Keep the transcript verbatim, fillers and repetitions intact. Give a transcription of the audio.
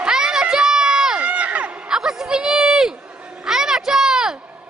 Allez Mathieu! Après c'est fini! Allez Mathieu!